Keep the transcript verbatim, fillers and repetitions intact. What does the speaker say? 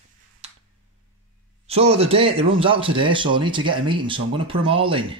So the date that runs out today, so I need to get a meeting, so I'm gonna put them all in.